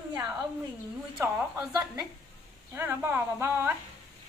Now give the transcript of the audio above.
Nhà ông mình nuôi chó có giận đấy, thế là nó bò vào bo ấy.